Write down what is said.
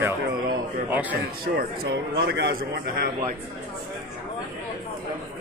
Tail at all. Awesome. And it's short, so a lot of guys are wanting to have like.